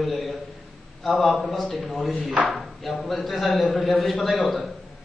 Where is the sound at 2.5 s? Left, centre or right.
Centre.